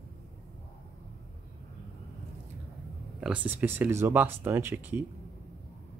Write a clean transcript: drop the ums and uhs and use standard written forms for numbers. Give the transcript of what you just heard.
Ela se especializou bastante aqui.